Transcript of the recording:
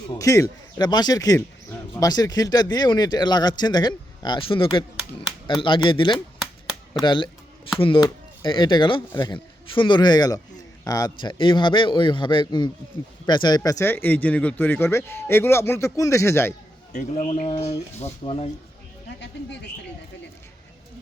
খিল, এটা বাঁশের খিল। বাঁশের খিলটা দিয়ে উনি এটা লাগাচ্ছেন। দেখেন, সুন্দর করে লাগিয়ে দিলেন ওটা, সুন্দর। এটা গেল, দেখেন সুন্দর হয়ে গেল। আচ্ছা, এইভাবে ওইভাবে পেঁচায় পেঁচায় এই জিনিসগুলো তৈরি করবে। এগুলো মূলত কোন দেশে যায়? এগুলো মনে হয় বর্তমানে ঢাকাতে বিদেশ চলে যায় ফেলে।